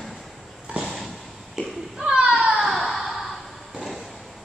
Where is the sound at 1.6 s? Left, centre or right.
Centre.